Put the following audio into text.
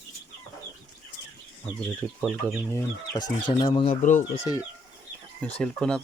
Magre-ritual kami ngayon. Pasensya na mga bro kasi yung cellphone.